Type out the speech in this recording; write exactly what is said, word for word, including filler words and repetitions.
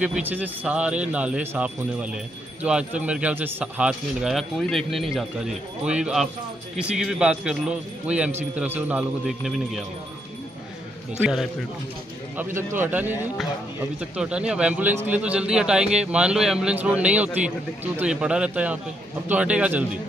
के पीछे से सारे नाले साफ होने वाले हैं, जो आज तक मेरे ख्याल से हाथ नहीं लगाया, कोई देखने नहीं जाता जी। कोई आप किसी की भी बात कर लो, कोई एमसी की तरफ से वो नालों को देखने भी नहीं गया होगा। अभी तक तो हटा नहीं जी, अभी तक तो हटा नहीं। अब एम्बुलेंस के लिए तो जल्दी हटाएंगे। मान लो एम्बुलेंस रोड नहीं होती तो तो ये पड़ा रहता है यहाँ पे, अब तो हटेगा जल्दी।